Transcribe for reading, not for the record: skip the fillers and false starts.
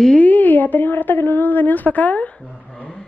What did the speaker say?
Sí, ya tenía un rato que no nos veníamos para acá. Ajá.